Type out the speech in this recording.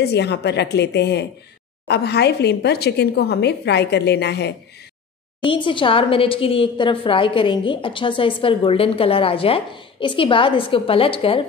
यहाँ पर रख लेते हैं। अब हाई फ्लेम पर चिकन को हमें फ्राई कर लेना है। 3 से 4 मिनट के लिए एक तरफ फ्राई करेंगे, अच्छा सा इस पर गोल्डन कलर आ जाए। इसके बाद इसको पलट कर।